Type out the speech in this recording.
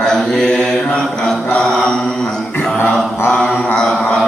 Kāyena kataṃ sabbaṃ